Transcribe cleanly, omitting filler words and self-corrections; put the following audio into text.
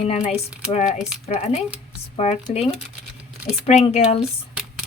Na ano eh? Sparkling sprinkles.